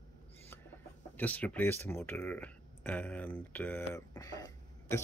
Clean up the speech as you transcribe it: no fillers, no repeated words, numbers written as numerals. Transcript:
Just replace the motor, and this